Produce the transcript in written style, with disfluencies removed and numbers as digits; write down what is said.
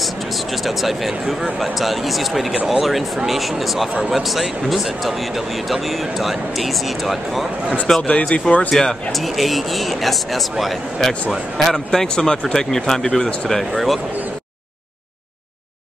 Just outside Vancouver, but the easiest way to get all our information is off our website, which is at www.daessy.com. And spell Daessy for us? Yeah. Daessy. Excellent. Adam, thanks so much for taking your time to be with us today. You're very welcome.